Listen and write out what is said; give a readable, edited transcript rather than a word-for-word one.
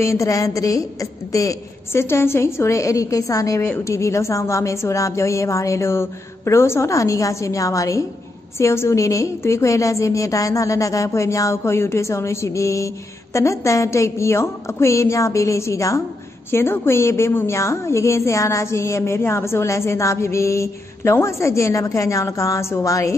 င်တရန်တရေအစ်စစ်တန်ရှိန်ဆိုတဲ့အဲ့ဒီကိစ္စနဲ့ပဲ UTB လှုပ်ဆောင်သွားမယ်ဆိုတာပြောရဲပါတယ်လို့ ပရိုစောတာနီကရှင်းပြပါတယ်။ စီအုပ်စုအနေနဲ့ သွေးခွဲလမ်းစဉ်ဖြင့် တိုင်းသားလက်နက်ကိုင်ဖွဲ့များကိုခေါ်ယူတွေ့ဆုံလို့ရှိပြီး တနက်တန်တိတ်ပြီးတော့ အခွင့်အရေးများပေးလေရှိကြောင်း ရင်တို့ခွင့်ရေးပေးမှုများ ရခင်ဆရာနာရှင်ရဲ့မဲပြပစိုးလမ်းစင်သားဖြစ်ပြီး လုံးဝဆက်ကျင်လက်မခံကြောင်း၎င်းဆိုပါတယ်။